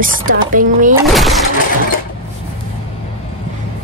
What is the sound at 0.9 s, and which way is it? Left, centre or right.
Speech, centre.